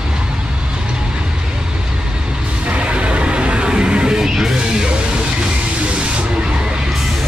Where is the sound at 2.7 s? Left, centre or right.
Right.